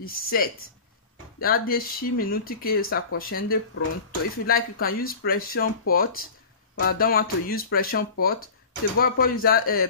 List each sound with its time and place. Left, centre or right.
0.0 s speech: left